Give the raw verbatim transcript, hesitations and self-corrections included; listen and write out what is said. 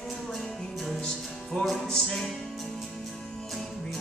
Labors for the same.